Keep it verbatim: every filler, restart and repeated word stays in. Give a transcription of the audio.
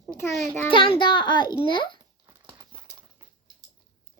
Bir tane daha. Bir tane daha aynı.